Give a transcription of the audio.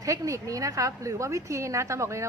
เทคนิคนี้นะคะหรือว่าวิธีนะจะบอกเลยนะ